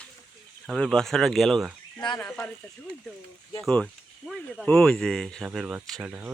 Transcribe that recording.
সাপের বাচ্চাটা গেল গা। না না, পারিতেছে ওই তো। কই? ওই যে। ওই যে সাপের বাচ্চাটা।